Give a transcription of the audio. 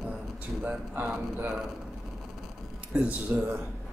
to them, and is.